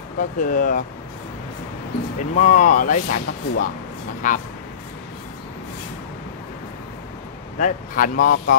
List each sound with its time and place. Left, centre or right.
0.2 s speech: left
2.3 s speech: left
7.5 s speech: left